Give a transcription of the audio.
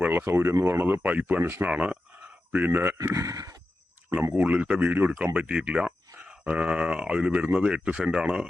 വെള്ള സൗകര്യം എന്ന് പറയുന്നത് പൈപ്പ് കണക്ഷനാണ്. പിന്നെ നമുക്ക് ഉള്ളിലത്തെ വീഡിയോ എടുക്കാൻ പറ്റിയിട്ടില്ല. അതിൽ വരുന്നത് 8 സെന്റാണ്.